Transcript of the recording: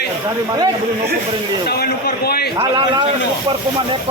સારી મારીને બધું નોખું કરીને લઈ. 57 ઉપર કોઈ. હાલ હાલ હાલ, સુપર કુમાર.